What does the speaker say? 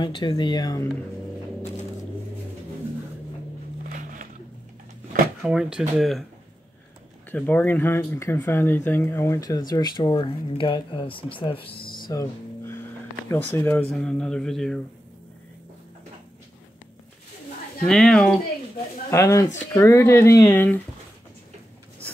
Went to the bargain hunt and couldn't find anything. I went to the thrift store and got some stuff, so you'll see those in another video. Now I done screwed it in.